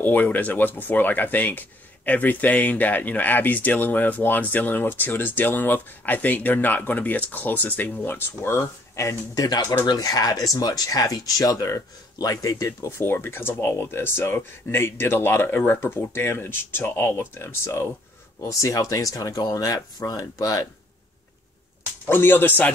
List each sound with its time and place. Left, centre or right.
0.0 s speech: left
8.5 s speech: left
9.4 s speech: left
18.4 s speech: left
22.1 s speech: left